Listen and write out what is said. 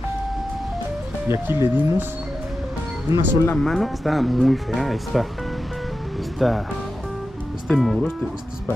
Y aquí le dimos una sola mano. Estaba muy fea este muro, este.